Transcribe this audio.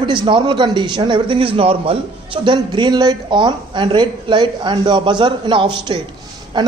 It is normal condition, everything is normal. So then green light on and red light and buzzer in off state. And